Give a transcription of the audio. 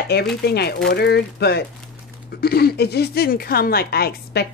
Everything I ordered, but it just didn't come like I expected.